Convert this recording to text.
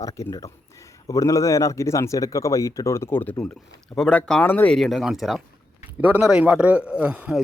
ഇറക്കിയിട്ടുണ്ട് കേട്ടോ. അപ്പോൾ ഇവിടെ നിന്നുള്ളത് നേരെ ഇറക്കിയിട്ട് സൺസൈഡൊക്കെ വൈകിട്ടിട്ട് കൊടുത്തിട്ടുണ്ട്. അപ്പോൾ ഇവിടെ കാണുന്നൊരു ഏരിയ ഉണ്ട്, കാണിച്ചു തരാം. ഇത് ഇവിടുന്ന് റെയിൻ വാട്ടർ.